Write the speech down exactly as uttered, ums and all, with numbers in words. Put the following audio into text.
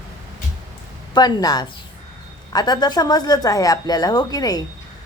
पन्नास. आता तर समजलंच आहे आपल्याला, हो की नाही?